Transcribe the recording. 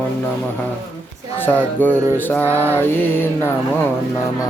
నమః. సద్గురు సాయి నమో నమః.